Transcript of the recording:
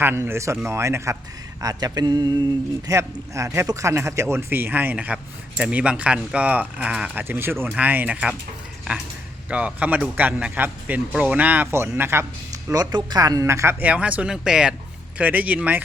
คันหรือส่วนน้อยนะครับ อาจจะเป็น แทบทุกคันนะครับจะโอนฟรีให้นะครับ แต่มีบางคันก็อาจจะมีชุดโอนให้นะครับอ่ะก็เข้ามาดูกันนะครับ เป็นโปรหน้าฝนนะครับรถทุกคันนะครับ L5018 เคยได้ยินไหม